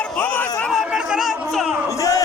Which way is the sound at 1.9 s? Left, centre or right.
Left.